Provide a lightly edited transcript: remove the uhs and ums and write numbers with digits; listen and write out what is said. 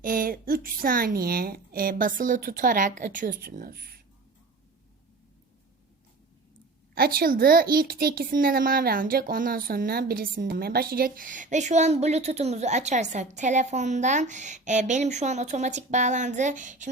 3 saniye basılı tutarak açıyorsunuz. Açıldı. İlk ikisinde de mavi alacak. Ondan sonra birisinde yanmaya başlayacak. Ve şu an Bluetooth'umuzu açarsak telefondan benim şu an otomatik bağlandı. Şimdi